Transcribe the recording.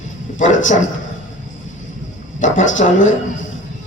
परत सांगतो, तपास चालू आहे.